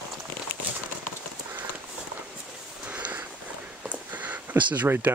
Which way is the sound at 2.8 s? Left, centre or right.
Right.